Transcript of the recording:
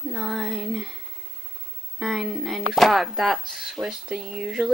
9.95. That's with the usually.